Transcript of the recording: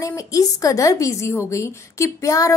में इस कदर बिजी हो गई कि प्यार।